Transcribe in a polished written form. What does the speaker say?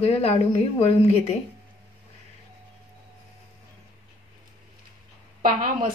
लाडू मी वळून घेते. पहा.